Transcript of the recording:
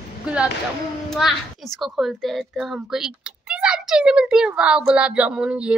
गुलाब जामुन, इसको खोलते हैं तो हमको कितनी सारी चीजें मिलती है। वाह, गुलाब जामुन ये।